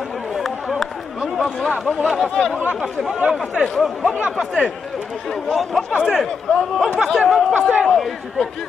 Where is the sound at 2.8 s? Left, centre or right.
Centre.